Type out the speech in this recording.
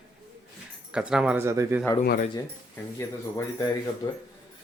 कचरा मारायचा आता इथे, झाडू मारायचे, कारण की आता झोपायची तयारी करतोय.